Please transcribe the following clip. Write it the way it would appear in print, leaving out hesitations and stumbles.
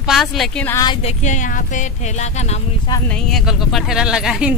पास, लेकिन आज देखिए यहाँ पे ठेला का नाम निशान नहीं है, गोलगप्पा ठेला लगा ही।